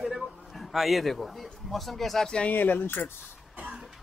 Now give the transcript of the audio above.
हाँ ये देखो, मौसम के हिसाब से आई है लेलन शर्ट्स।